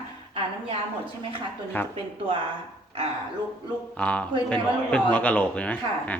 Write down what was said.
น้ำยาหมดใช่ไหมคะ ตัวนี้ ครับ จะเป็นตัว ลูก อ๋อ เป็น พูดง่ายๆว่าลูก เป็นหัวกะโหลกใช่ไหม ค่ะ